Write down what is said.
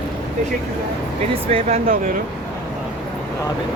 Teşekkürler. Melis Bey, ben de alıyorum. Abi.